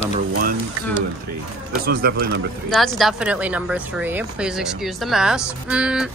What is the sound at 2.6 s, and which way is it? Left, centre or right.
A woman's voice, centre.